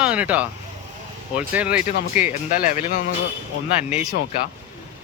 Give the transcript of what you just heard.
ആണ് കേട്ടോ. Wholesale rate നമുക്ക് എന്താ ലെവലിൽ നമുക്ക് ഒന്ന് അന്വേഷിച്ച് നോക്കാം.